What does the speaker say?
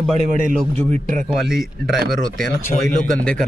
बड़े बड़े लोग जो भी ट्रक वाली ड्राइवर होते हैं ना, वही लोग गंदे कर।